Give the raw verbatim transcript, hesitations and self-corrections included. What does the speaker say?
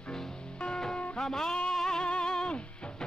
Come on.